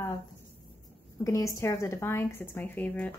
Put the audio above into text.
I'm gonna use Tarot of the Divine because it's my favorite.